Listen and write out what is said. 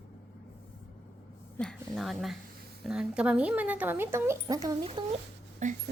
มานอนมา นอนกับมามิมานอนกับมามิตรงนี้นอนกับมามิตรงนี้มา